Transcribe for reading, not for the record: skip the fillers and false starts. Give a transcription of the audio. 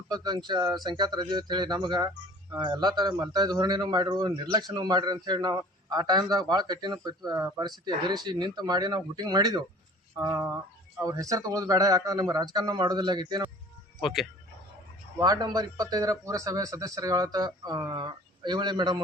ಅಲ್ಪಸಂಖ್ಯಾತರ ಅದೀವಿ ಅಂತ ಹೇಳಿ ನಮ್ಗೆ ಎಲ್ಲ ಥರ ಮಲ್ತಾಯಿ ಧೋರಣೆನೂ ಮಾಡ್ರು, ನಿರ್ಲಕ್ಷ್ಯನೂ ಮಾಡ್ರಿ ಅಂತ ಹೇಳಿ ನಾವು ಆ ಟೈಮ್ದಾಗ ಭಾಳ ಕಠಿಣ ಪರಿಸ್ಥಿತಿ ಎದುರಿಸಿ ನಿಂತು ಮಾಡಿ ನಾವು ವೋಟಿಂಗ್ ಮಾಡಿದೆವು. ಅವ್ರ ಹೆಸರು ತಗೊಳ್ಳೋದು ಬೇಡ, ಯಾಕಂದ್ರೆ ನಮ್ಮ ರಾಜಕಾರಣ ಮಾಡೋದಿಲ್ಲ ಆಗೈತಿ. ನಾವು okay. Ward number 25ರ ಪುರಸಭೆ ಸದಸ್ಯರುಗಳಾದ ಐಹೊಳೆ ಮೇಡಮ್.